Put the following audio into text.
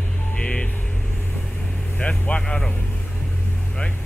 Is that's Wat Arun, right?